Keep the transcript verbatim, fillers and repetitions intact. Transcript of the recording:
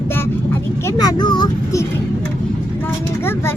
ಅದಕ್ಕೆ ನಾನು ಹೋಗ್ತಿದ್ದೀನಿ. ನಾನೀಗ.